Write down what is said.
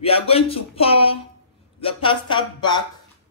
We are going to pour the pasta back.